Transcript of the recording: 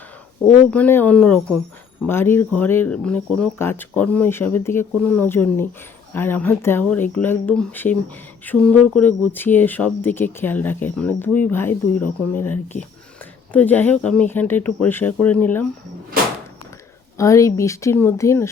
ও মানে অন্যরকম, বাড়ির ঘরের মানে কোনো কাজকর্ম এসবের দিকে কোনো নজর নেই। আর আমার দেওর এগুলো একদম সেই সুন্দর করে গুছিয়ে সব দিকে খেয়াল রাখে। মানে দুই ভাই দুই রকমের আর কি। তো যাই হোক, আমি এখানটা একটু পরিষ্কার করে নিলাম। আর এই বৃষ্টির মধ্যেই না।